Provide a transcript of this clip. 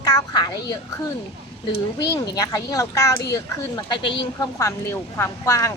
ก้าวขาได้เยอะขึ้น หรือวิ่งอย่างเงี้ยค่ะ ยิ่งเราก้าวได้เยอะขึ้น มันก็จะยิ่งเพิ่มความเร็วความกว้าง